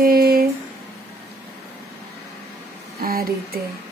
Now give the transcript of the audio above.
આ રીતે.